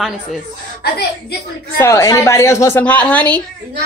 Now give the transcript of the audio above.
Sinuses. I think this one. So anybody else want some hot honey?